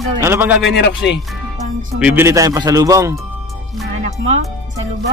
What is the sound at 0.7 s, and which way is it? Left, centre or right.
Speech, left.